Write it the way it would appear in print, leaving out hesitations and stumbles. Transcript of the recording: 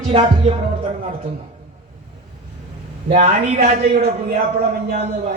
രാഷ്ട്രീയ പ്രവർത്തനം നടത്തുന്നു. ആനി രാജയുടെ പുതിയാപ്പിള മിഞ്ഞാന്ന്.